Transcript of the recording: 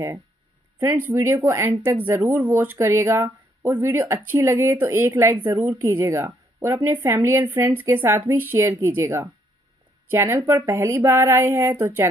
है। Friends, video को and तक ज़रूर वॉच करिएगा और वीडियो अच्छी लगे तो एक लाइक ज़रूर कीजिएगा और अपने family and friends के साथ भी शेयर कीजिएगा। चैनल पर पहली बार आए हैं तो चैनल